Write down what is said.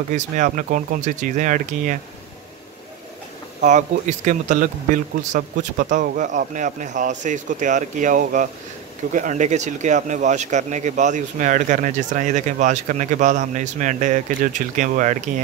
कि इसमें आपने कौन कौन सी चीज़ें ऐड की हैं। आपको इसके मुतल्लिक बिल्कुल सब कुछ पता होगा, आपने अपने हाथ से इसको तैयार किया होगा, क्योंकि अंडे के छिलके आपने वाश करने के बाद ही उसमें ऐड करने हैं। जिस तरह ये देखें, वाश करने के बाद हमने इसमें अंडे के जो छिलके हैं वो ऐड किए हैं।